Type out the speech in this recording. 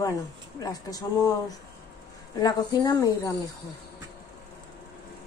Bueno, las que somos... En la cocina me iba mejor.